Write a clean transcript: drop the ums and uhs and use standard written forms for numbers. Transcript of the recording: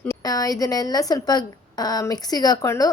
ಇದನ್ನೆಲ್ಲ ಸ್ವಲ್ಪ ಮಿಕ್ಸಿಗೆ ಹಾಕ್ಕೊಂಡು.